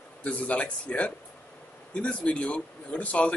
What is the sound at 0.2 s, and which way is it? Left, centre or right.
A man's voice, left.